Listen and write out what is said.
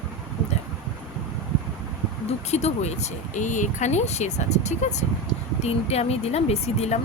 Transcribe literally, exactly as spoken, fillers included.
দেখো, দুঃখিত হয়েছে, এই এখানেই শেষ আছে, ঠিক আছে? তিনটে আমি দিলাম, বেশি দিলাম।